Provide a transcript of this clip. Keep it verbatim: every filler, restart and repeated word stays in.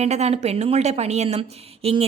േണ്ടതാണ് പെണ്ണുങ്ങളുടെ പണിയെന്നും ഇങ്ങനെ.